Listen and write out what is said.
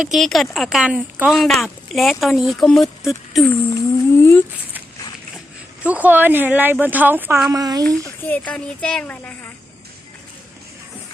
มื่อกี้เกิดอาการกล้องดับ และตอนนี้ก็มืดตึ๊ดตือ ทุกคนเห็นอะไรบนท้องฟ้าไหม โอเค ตอนนี้แจ้งแล้วนะคะ